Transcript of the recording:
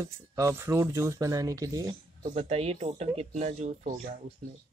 Fruit juice बनाने के लिए। तो बताइए टोटल कितना जूस होगा उसमें?